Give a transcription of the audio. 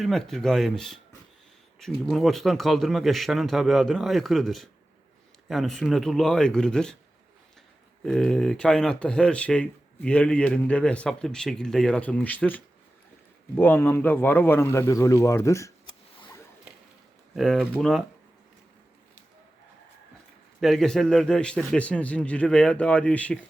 Bilmektir gayemiz. Çünkü bunu ortadan kaldırmak eşyanın tabiatına aykırıdır. Yani sünnetullah'a aykırıdır. Kainatta her şey yerli yerinde ve hesaplı bir şekilde yaratılmıştır. Bu anlamda Varroa'nın da bir rolü vardır. Buna belgesellerde işte besin zinciri veya daha değişik.